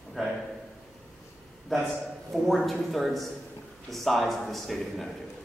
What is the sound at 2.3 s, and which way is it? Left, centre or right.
Speech, centre.